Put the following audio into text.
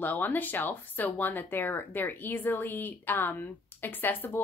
Low on the shelf, so one that they're easily accessible.